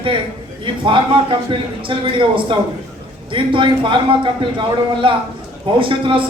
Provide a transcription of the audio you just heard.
అంటే ఈ ఫార్మా కంపెనీలు విచ్చలవిడిగా వస్తూ ఉంది. దీంతో ఈ ఫార్మా కంపెనీలు రావడం వల్ల భవిష్యత్తులో.